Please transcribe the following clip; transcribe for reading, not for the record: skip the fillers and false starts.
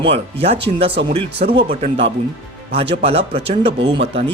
कमळ या चिन्हासमोरील सर्व बटन दाबून भाजपाला प्रचंड बहुमताने.